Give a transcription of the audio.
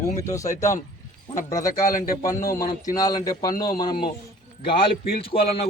భూమితో సైతం మనం బ్రతకాలంటే పన్ను, మనం తినాలంటే పన్ను, మనము గాలి పీల్చుకోవాలన్నా.